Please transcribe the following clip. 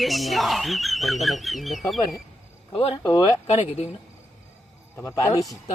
પણ એમને ખબર હે. ખબર હે? ઓવે. કને કીધું એમને? તમારા પાડોશી.